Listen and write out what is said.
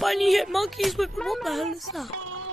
Bunny hit monkeys with what the hell is that?